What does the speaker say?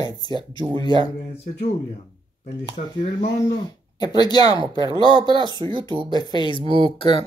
Venezia Giulia. Venezia Giulia, per gli stati del mondo. E preghiamo per l'opera su YouTube e Facebook.